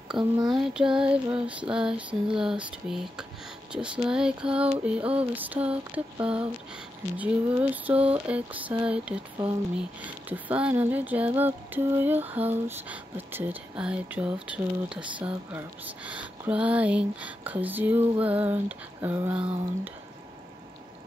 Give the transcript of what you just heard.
Got my driver's license last week, just like how we always talked about. And you were so excited for me to finally drive up to your house. But today I drove through the suburbs, crying 'cause you weren't around.